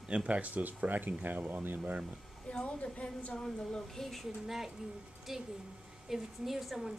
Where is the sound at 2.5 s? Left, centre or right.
Left; by 4.2 s centre.